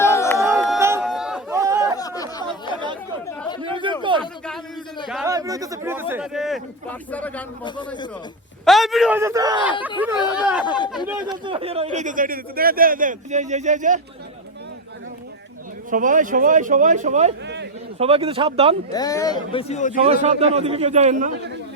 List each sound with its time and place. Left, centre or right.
0.0 s a sound: centre
0.4 s chatter: centre
2.0 s chatter: centre
3.6 s a sound: centre
4.2 s a sound: centre
5.0 s speech: centre
5.3 s speech: centre
8.6 s speech: centre
11.3 s a man's voice: centre
15.9 s a man's voice: right
17.4 s a sound: right
18.0 s speech: centre
18.9 s speech: centre
20.1 s a man's voice: right